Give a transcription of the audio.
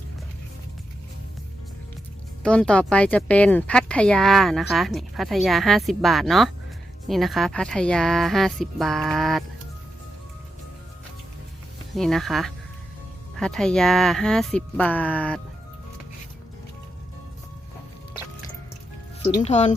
ต้นต่อไปจะเป็นพัทยานะคะนี่พัทยา 50 บาทเนาะ นี่นะคะ พัทยา 50 บาท นี่นะคะ พัทยา 50 บาท สุนทร